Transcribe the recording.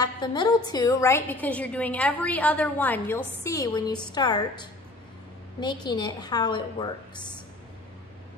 The middle two, right? Because you're doing every other one. You'll see when you start making it how it works.